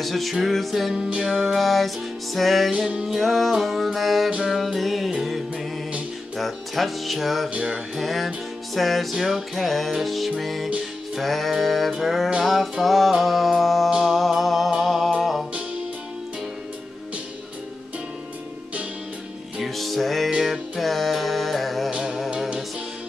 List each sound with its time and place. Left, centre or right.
0.0 s music: centre
0.9 s music: centre
1.3 s music: centre
2.9 s music: centre
3.2 s music: centre
6.3 s music: centre
19.6 s music: centre